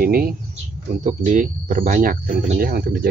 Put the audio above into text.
Ini untuk diperbanyak teman-teman ya, untuk dijadikan.